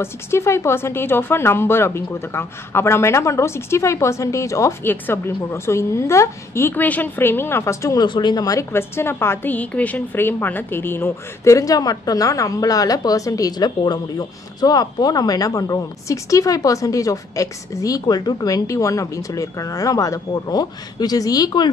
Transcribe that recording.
65% of a number அப்படின்னு கொடுத்துருக்காங்க. அப்போ நம்ம என்ன பண்ணுறோம்? 65% ஆஃப் எக்ஸ் அப்படின்னு போடுறோம். ஸோ இந்த ஈக்குவேஷன் ஃப்ரேமிங் நான் ஃபஸ்ட்டு உங்களுக்கு சொல்லியிருந்த மாதிரி கொஸ்டினை பார்த்து ஈக்குவேஷன் ஃப்ரேம் பண்ண தெரியணும். தெரிஞ்சால் மட்டும்தான் நம்மளால் பர்சன்டேஜில் போட முடியும். ஸோ அப்போது நம்ம என்ன பண்ணுறோம்? 65% of x is equal to 21 அப்படின்னு சொல்லியிருக்கிறனால நம்ம அதை போடுறோம், which is equal.